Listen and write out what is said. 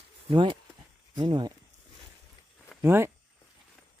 Nuai, nuai, nuai, nuai.